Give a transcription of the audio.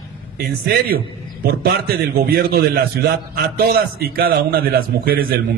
En serio, por parte del gobierno de la ciudad a todas y cada una de las mujeres del municipio.